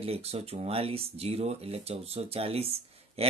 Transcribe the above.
એટલે 144, 0 એટલે 1440.